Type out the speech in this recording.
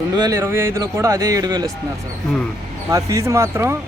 2025లో కూడా అదే 7,000 ఇస్తున్నారు సార్. మా ఫీజు మాత్రం.